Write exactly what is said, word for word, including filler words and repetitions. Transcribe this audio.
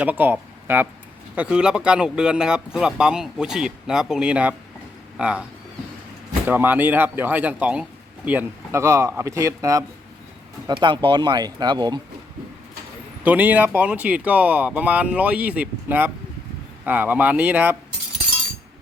จะประกอบนะครับ ก็คือรับประกัน หก เดือนนะครับสำหรับปั๊มหัวฉีดนะครับพวกนี้นะครับ อ่า จะประมาณนี้นะครับ เดี๋ยวให้ช่างต๋องเปลี่ยนแล้วก็เอาไป test นะครับ แล้วตั้งปอนใหม่นะครับผม ตัวนี้นะปอนหัวฉีดก็ประมาณ ร้อยยี่สิบ นะครับ อ่า ประมาณนี้นะครับ